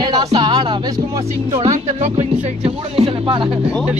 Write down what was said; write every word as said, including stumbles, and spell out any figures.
Era Sahara, ¿ves cómo es ignorante, loco? Y ni se, seguro ni se le para. Te